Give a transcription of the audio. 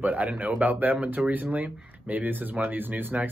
But I didn't know about them until recently. Maybe this is one of these new snacks.